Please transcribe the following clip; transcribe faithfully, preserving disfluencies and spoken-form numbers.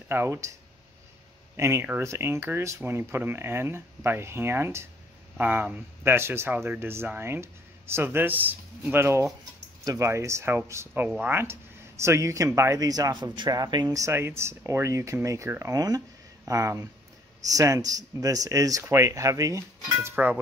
Out any earth anchors when you put them in by hand. Um, that's just how they're designed. So this little device helps a lot. So you can buy these off of trapping sites, or you can make your own. Um, since this is quite heavy, it's probably